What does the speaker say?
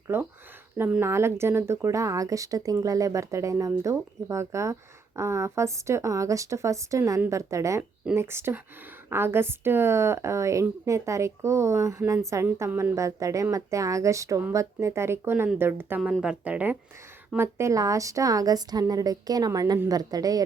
ಮಕ್ಕಳು. ನಮ್ಮ ನಾಲ್ಕು ಜನದ್ದು ಕೂಡ ಆಗಸ್ಟ್ ತಿಂಗಳಲ್ಲೇ ಬರ್ತಡೇ ನಮ್ಮದು. ಇವಾಗ first August 1 ನನ್ನ birthday, next August 8ನೇ ತಾರೀಕು ನನ್ನ ಸಣ್ಣ ತಮ್ಮನ ಬರ್ತಡೇ, ಮತ್ತು ಆಗಸ್ಟ್ 9ನೇ ತಾರೀಕು ನನ್ನ ದೊಡ್ಡ ತಮ್ಮನ ಬರ್ತಡೇ, ಮತ್ತು ಲಾಸ್ಟ್ ಆಗಸ್ಟ್ 12ಕ್ಕೆ ನಮ್ಮ ಅಣ್ಣನ ಬರ್ತಡೇ.